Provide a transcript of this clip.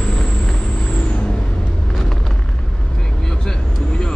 Sik, nguyuh sik, nguyuh.